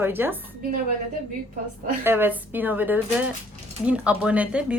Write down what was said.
Koyacağız. 1000 abonede büyük pasta. Evet, 1000 abonede büyük.